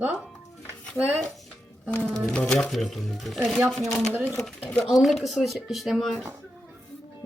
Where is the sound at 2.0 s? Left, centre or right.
Centre.